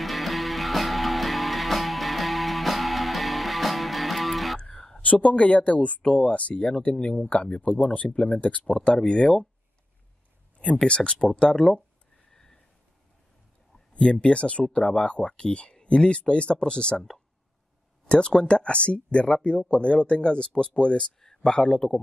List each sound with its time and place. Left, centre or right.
0.0 s music: centre
4.6 s a sound: centre
5.0 s speech: left
6.5 s speech: left
7.8 s speech: left
8.8 s speech: left
10.8 s speech: left
12.3 s a sound: centre
14.2 s speech: left
18.6 s speech: left